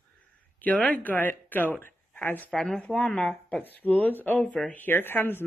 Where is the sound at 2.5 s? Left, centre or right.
Centre.